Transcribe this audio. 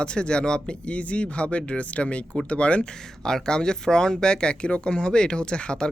আছে, যেন আপনি ইজিভাবে ড্রেসটা মেক করতে পারেন। আর কামিজের ফ্রন্ট ব্যাক একই রকম হবে। এটা হচ্ছে হাতার।